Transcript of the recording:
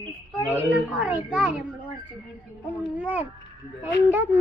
സ്കൂളിൽ നിന്ന് കുറേ കാര്യങ്ങൾ പഠിച്ചു. ഒന്ന്, രണ്ട്.